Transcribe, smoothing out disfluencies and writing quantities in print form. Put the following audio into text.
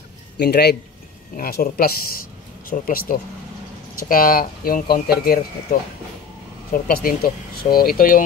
Main drive na surplus to. Tsaka yung counter gear ito, surplus din to. So ito yung